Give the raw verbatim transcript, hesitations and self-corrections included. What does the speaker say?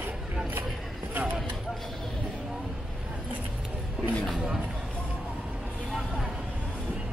What do you mean?